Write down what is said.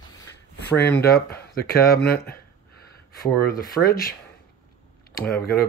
Framed up the cabinet for the fridge. We got a